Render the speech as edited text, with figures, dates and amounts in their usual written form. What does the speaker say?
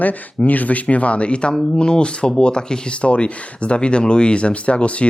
Niż wyśmiewany. I tam mnóstwo było takich historii z Dawidem Luizem, z Thiago.